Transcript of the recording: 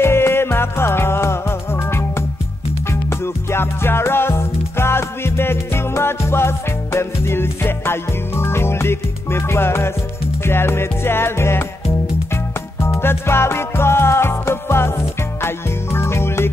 Them a come to capture us, 'cause we make too much fuss. Them still say, are you lick me first? Tell me, tell me. That's why we cause the fuss. Are you lick